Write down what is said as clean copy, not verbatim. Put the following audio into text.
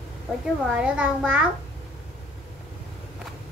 Ủa chú bò để tao không báo.